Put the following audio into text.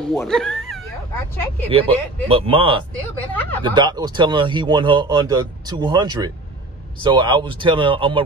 Water. Yep, I check it. Yeah, but Ma, still been high, the doctor was telling her he want her under 200. So I was telling her I'm gonna